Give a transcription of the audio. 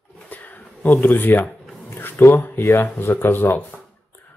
Вот, друзья, что я заказал.